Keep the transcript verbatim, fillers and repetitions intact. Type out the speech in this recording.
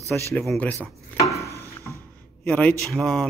Și le vom gresa. Iar aici, la